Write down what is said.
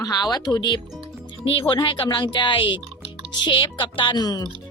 หาวัตถุดิบ นี่คนให้กำลังใจ เชฟกัปตัน